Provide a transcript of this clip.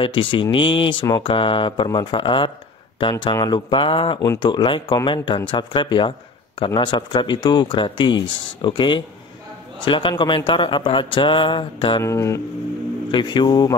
Di sini semoga bermanfaat dan jangan lupa untuk like, komen, dan subscribe ya, karena subscribe itu gratis. Oke, silahkan komentar apa aja dan review.